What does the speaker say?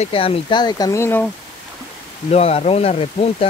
Que a mitad de camino lo agarró una repunta.